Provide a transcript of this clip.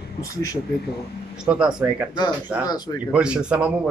Услышать этого. Что-то о своей картине, да? Что-то о своей картине. И больше самому.